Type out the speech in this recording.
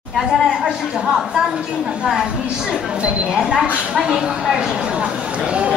邀请咱29号张君恒来女士负责人来，欢迎29号。